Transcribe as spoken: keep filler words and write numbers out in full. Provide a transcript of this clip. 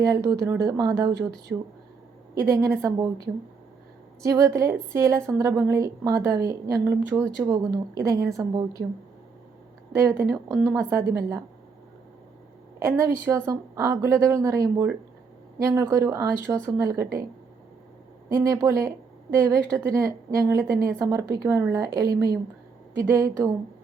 ദൂതനോട് മാതാവ് ചോദിച്ചു, ഇതെങ്ങനെ സംഭവിക്കും? ജീവിതത്തിലെ ചില സന്ദർഭങ്ങളിൽ മാതാവേ, ഞങ്ങളും ചോദിച്ചു പോകുന്നു, ഇതെങ്ങനെ സംഭവിക്കും? ദൈവത്തിന് ഒന്നും അസാധ്യമല്ല എന്ന വിശ്വാസം ആകുലതകൾ നിറയുമ്പോൾ ഞങ്ങൾക്കൊരു ആശ്വാസം നൽകട്ടെ. നിന്നെപ്പോലെ ദൈവേഷ്ടത്തിന് ഞങ്ങളെ തന്നെ സമർപ്പിക്കുവാനുള്ള എളിമയും വിധേയത്വവും.